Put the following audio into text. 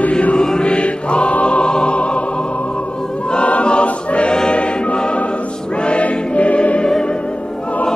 You recall the most famous reindeer?